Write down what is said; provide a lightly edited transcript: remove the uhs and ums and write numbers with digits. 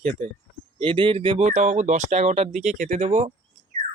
খেতে। এদের দেবো তাও 10টা 11টার দিকে খেতে দেবো।